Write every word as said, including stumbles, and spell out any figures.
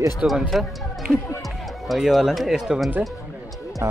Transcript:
यस्तो बन्छ, यो वाला चाहिँ यस्तो बन्छ।